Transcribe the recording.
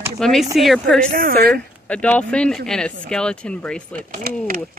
Let me see your purse, sir. A dolphin and a skeleton bracelet. Ooh.